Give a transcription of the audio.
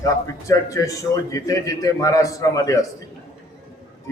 या पिक्चरचे शो जिथे जिथे महाराष्ट्रामध्ये असतील.